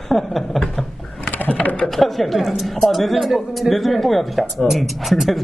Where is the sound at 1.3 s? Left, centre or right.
Left.